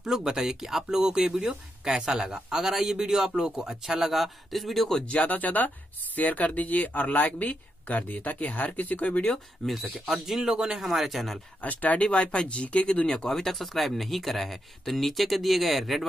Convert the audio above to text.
लोग बताइए कि आप लोगों को ये वीडियो कैसा लगा। अगर ये वीडियो आप लोगों को अच्छा लगा तो इस वीडियो को ज्यादा से ज्यादा शेयर कर दीजिए और लाइक भी कर दीजिए ताकि हर किसी को ये वीडियो मिल सके। और जिन लोगों ने हमारे channel study wifi GK की दुनिया को अभी तक सब्सक्राइब नहीं करा है तो नीचे के दिए गए रेड